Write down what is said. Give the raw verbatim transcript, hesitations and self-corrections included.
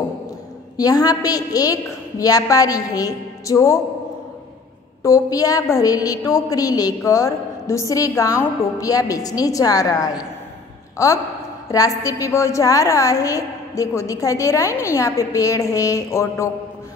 यहाँ पे एक व्यापारी है जो टोपियाँ भरेली टोकरी लेकर दूसरे गांव टोपियाँ बेचने जा रहा है। अब रास्ते पे वो जा रहा है, देखो दिखाई दे रहा है ना, यहाँ पे पेड़ है और टोक।